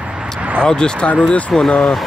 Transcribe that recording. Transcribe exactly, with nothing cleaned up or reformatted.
I'll just title this one, uh,